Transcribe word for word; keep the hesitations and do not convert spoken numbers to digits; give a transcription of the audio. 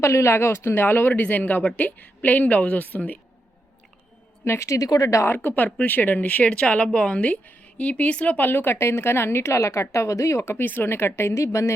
పళ్ళు లాగా వస్తుంది. All over design కాబట్టి ప్లెయిన్ బ్లౌజ్ వస్తుంది. నెక్స్ట్ ఇది కూడా dark purple shade అండి. షేడ్ చాలా బాగుంది. ఈ పీస్లో పళ్ళు కట్ అయింది కానీ అన్నిట్లో అలా కట్ అవ్వదు. ఈ ఒక్క పీస్లోనే కట్ అయింది, ఇబ్బంది.